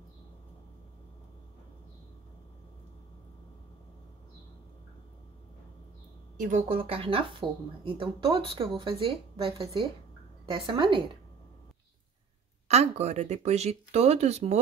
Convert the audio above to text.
E vou colocar na forma. Então, todos que eu vou fazer, vai fazer dessa maneira. Agora, depois de todos